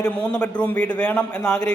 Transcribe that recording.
ഒരു 3 ബെഡ്റൂം വീട് വേണം എന്ന്.